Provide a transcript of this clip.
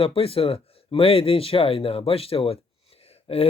Написано Made in China. Бачите, от.